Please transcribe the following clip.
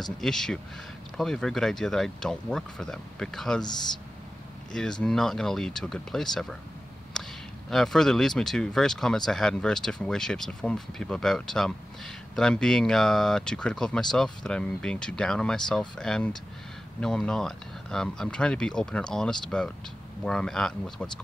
An issue, it's probably a very good idea that I don't work for them, because it is not going to lead to a good place ever. Further leads me to various comments I had in various different ways, shapes, and forms from people about that I'm being too critical of myself, that I'm being too down on myself, and no, I'm not. I'm trying to be open and honest about where I'm at and with what's